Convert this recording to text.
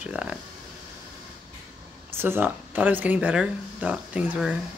That. So thought I was getting better, thought things were